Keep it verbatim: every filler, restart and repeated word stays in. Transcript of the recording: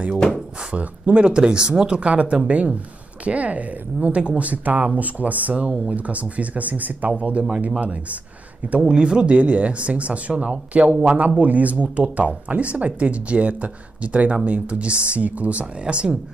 Eu fã. Número três, um outro cara também que é, não tem como citar musculação, educação física sem citar o Valdemar Guimarães. Então o livro dele é sensacional, que é o Anabolismo Total. Ali você vai ter de dieta, de treinamento, de ciclos, é assim,